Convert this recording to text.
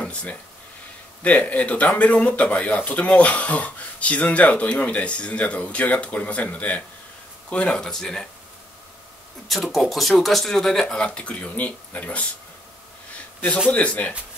んですね。で、ダンベルを持った場合はとても沈んじゃうと、今みたいに沈んじゃうと浮き上がってこれませんので、こういうふうな形でね、ちょっとこう腰を浮かした状態で上がってくるようになります。で、そこでですね、